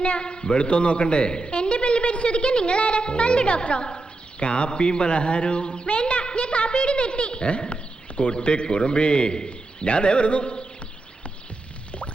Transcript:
വെളുത്തോ നോക്കണ്ടേ? എന്റെ പല്ല് പരിശോധിക്കാൻ നിങ്ങളാരാ? പല്ല് ഡോക്ടറോ? കാപ്പിയും പലഹാരവും. വേണ്ട, ഞാൻ കാപ്പിയുടെ നിർത്തി. കുട്ടി കുറുമ്പി, ഞാൻ ദേ വരുന്നു.